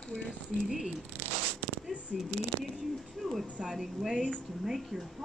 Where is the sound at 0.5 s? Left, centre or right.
Right.